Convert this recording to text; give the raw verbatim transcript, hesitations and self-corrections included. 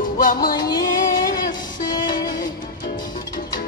Amanhecer.